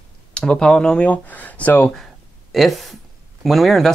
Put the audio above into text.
of a polynomial. So when we are